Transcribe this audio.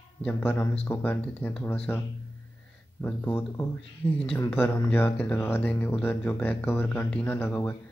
Jumper हम इसको कर देते हैं थोड़ा सा मजबूत, और ये जंपर हम जाके लगा देंगे उधर जो बैक कवर का एंटीना लगा हुआ है।